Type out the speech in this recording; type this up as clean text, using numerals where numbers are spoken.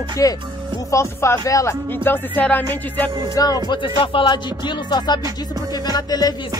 O quê? O falso favela, então sinceramente cê é cuzão. Você só fala de quilo, só sabe disso porque vê na televisão.